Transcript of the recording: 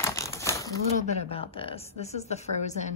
A little bit about this. This is the Frozen.